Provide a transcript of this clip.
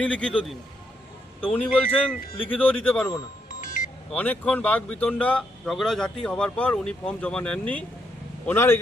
লিখিত দিন। তো উনি বলছেন লিখিতও দিতে পারবো না। অনেকক্ষণ বাঘ বিতণ্ডা ঝগড়াঝাটি হওয়ার পর উনি ফর্ম জমা নেননি। ওনার।